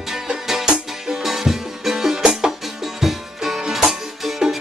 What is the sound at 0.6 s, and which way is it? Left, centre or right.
Music, centre.